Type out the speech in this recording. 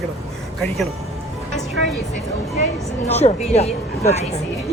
കഴിക്കണം. Let's try. Is it okay? It's not really Sure, yeah, that's spicy.